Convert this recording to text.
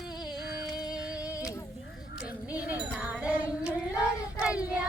പെണ്ണിനെ നാടറിഞ്ഞുള്ളൊരു കല്യാണം.